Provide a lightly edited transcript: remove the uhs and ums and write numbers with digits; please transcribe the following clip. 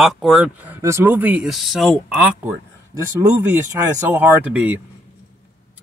Awkward. This movie is so awkward. This movie is trying so hard to be.